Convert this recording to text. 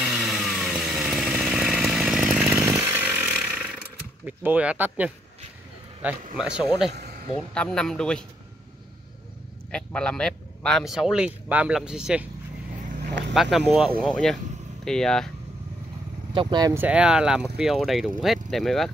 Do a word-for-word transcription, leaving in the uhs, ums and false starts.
Bịt bôi đã tắt nha. Đây mã số đây, bốn tám năm đuôi S ba lăm F, ba mươi sáu ly, ba mươi lăm xê xê. Bác nào mua ủng hộ nha. Thì uh, chốc nay em sẽ làm một video đầy đủ hết để mấy bác.